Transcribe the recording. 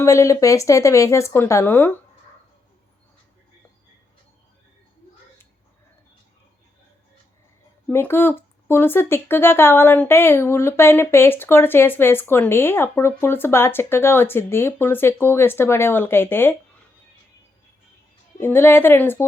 వెల్లుల్లి పేస్ట్ అయితే వేసేసుకుంటాను. మీకు పులుసు తిక్కగా కావాలంటే ఉల్లిపాయని పేస్ట్ కూడా చేసి వేసుకోండి, అప్పుడు పులుసు బాగా చిక్కగా వచ్చిద్ది. పులుసు ఎక్కువగా ఇష్టపడే వాళ్ళకైతే. ఇందులో అయితే 2 స్పూన్లు.